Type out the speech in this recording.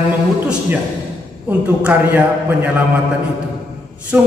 Mengutusnya untuk karya penyelamatan itu.